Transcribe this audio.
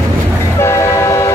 (no speech)